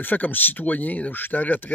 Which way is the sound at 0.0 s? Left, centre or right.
Left.